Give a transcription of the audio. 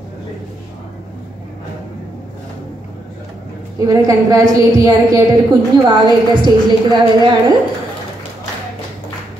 ഇവരെ കൺഗ്രാറ്റുലേറ്റ് ചെയ്യാനൊക്കെ ആയിട്ട് ഒരു കുഞ്ഞു വാവയൊക്കെ സ്റ്റേജിലേക്ക് വരികയാണ്.